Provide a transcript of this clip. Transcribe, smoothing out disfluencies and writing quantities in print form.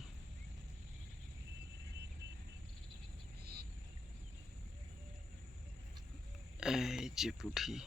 এই যে পুঁটি।